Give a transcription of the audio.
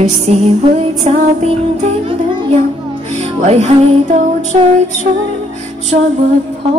隨時會驟變的戀人，維繫到最終再沒譜。